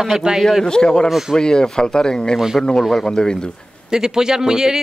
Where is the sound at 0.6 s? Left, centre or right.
Centre.